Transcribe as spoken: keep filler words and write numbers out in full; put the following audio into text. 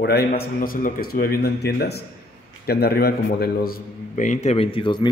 Por ahí más o menos es lo que estuve viendo en tiendas, que anda arriba como de los veinte, veintidós mil.